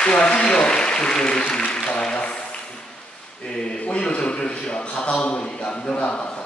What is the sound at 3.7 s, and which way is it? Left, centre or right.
A man's voice, left.